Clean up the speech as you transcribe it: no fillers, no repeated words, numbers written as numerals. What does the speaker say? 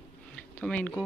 तो मैं इनको।